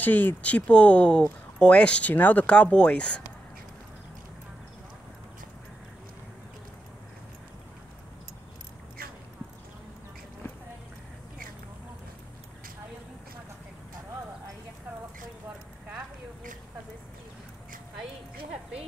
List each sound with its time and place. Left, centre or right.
0.0 s speech: left